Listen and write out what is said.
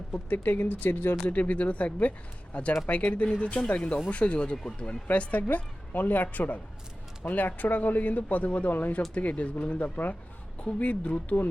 প্রত্যেকটাই কিন্তু চেরি জর্জেটের ভিতরে থাকবে। আর যারা পাইকারিতে নিতে চান তারা কিন্তু অবশ্যই যোগাযোগ করতে পারেন। প্রাইস থাকবে অনলি 800 টাকা। অনলি 800 টাকা হলে কিন্তু পথে পথে অনলাইন শপ থেকে এই ড্রেসগুলো কিন্তু আপনারা খুবই দ্রুত।